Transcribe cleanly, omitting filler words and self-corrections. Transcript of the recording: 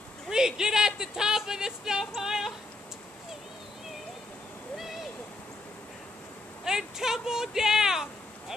We get at the top of the snow pile and tumble down.